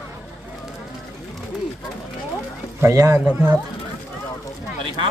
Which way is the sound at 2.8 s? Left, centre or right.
Right.